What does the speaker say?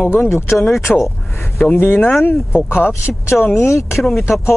6.1초, 연비는 복합 10.2km per